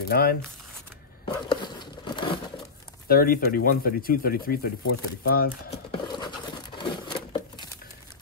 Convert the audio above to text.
39, 30, 31, 32, 33, 34, 35.